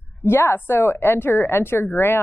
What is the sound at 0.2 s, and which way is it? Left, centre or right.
Speech, left.